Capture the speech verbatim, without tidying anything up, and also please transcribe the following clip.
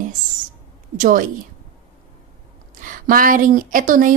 Joy. Maaring eto na yung